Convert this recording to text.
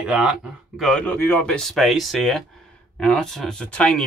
Like that. Good. Look, you got a bit of space here. You know, it's a tiny